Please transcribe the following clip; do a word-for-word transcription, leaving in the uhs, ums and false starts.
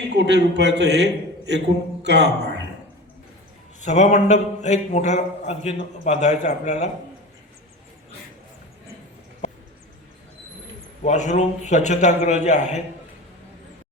कोटी रुपयाचं हे एकूण काम आहे. सभामंडप एक मोठा आणखीन बांधायचा आपल्याला. वॉशरूम, स्वच्छतागृह जे आहेत.